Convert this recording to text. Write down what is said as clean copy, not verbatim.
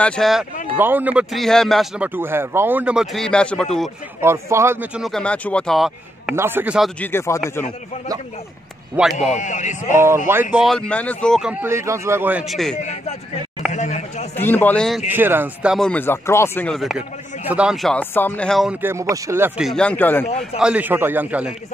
Match है, round number 3 है, match number 2 है, round number 3 match number 2। और फहद मिचनू का मैच हुआ था नासिर के साथ, जो जीत गए फहद मिचनू। वाइट बॉल और white ball -2 complete run हुए हैं 6, 3 बॉलें 6 run. Taimur Mirza cross single wicket. Saddam Shah सामने है उनके Mubashar lefty young talent, Ali छोटा यंग टैलेंट।